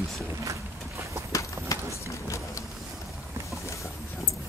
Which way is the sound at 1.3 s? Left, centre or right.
Left.